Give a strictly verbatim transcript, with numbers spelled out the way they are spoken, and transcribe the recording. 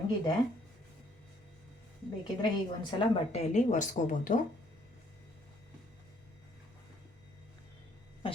ಒಣಗಿದೆ. ಬೇಕಿದ್ರೆ ಹೀಗೆ ಒಂದು ಸಲ ಬಟ್ಟೆಯಲ್ಲಿ ಒರೆಸ್ಕೋಬೋದು.